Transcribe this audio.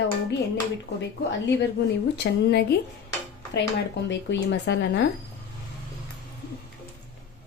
ಹೋಗಿ ಎಣ್ಣೆ ಬಿಟ್ಕೋಬೇಕು. ಅಲ್ಲಿವರೆಗೂ ನೀವು ಚೆನ್ನಾಗಿ ಫ್ರೈ ಮಾಡ್ಕೊಬೇಕು ಈ ಮಸಾಲಾನ.